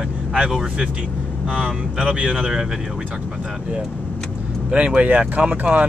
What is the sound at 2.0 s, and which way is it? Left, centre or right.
Speech, right.